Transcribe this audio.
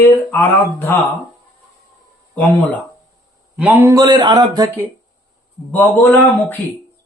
আরাধ্যা কমলা। মঙ্গলের আরাধ্যাকে বগলামুখী।